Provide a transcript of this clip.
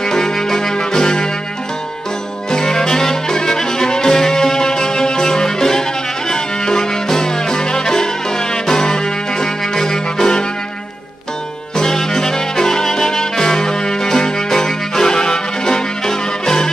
(no speech)